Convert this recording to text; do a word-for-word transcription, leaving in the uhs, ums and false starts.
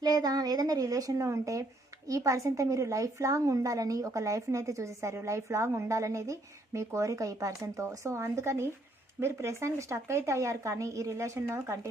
లేదా ఏదైనా రిలేషన్లో ఉంటే ఈ పర్సన్తో మీరు లైఫ్ లాంగ్ ఉండాలని ఒక లైఫ్ని అయితే చూసేసారు. లైఫ్ లాంగ్ ఉండాలనేది మీ కోరిక ఈ పర్సన్తో. సో అందుకని మీరు ప్రస్తుతానికి స్టక్ అయితే అయ్యారు, కానీ ఈ రిలేషన్ కంటిన్యూ.